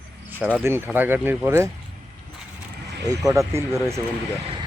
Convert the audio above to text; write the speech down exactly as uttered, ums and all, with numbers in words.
সারাদিন খাটাখাটনির পরে এই কটা তিল বেরোয়েছে বন্ধুরা।